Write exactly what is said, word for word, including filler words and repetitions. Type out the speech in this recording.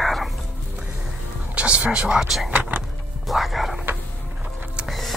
Adam. Just finished watching Black Adam.